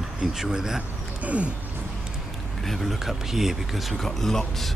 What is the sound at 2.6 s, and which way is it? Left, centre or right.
Speech, centre.